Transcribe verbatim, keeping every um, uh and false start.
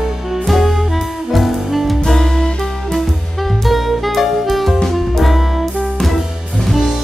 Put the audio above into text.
(no speech)